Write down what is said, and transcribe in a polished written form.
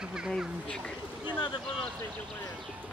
Водоемчик. Не надо, пожалуйста, я тебя умоляю.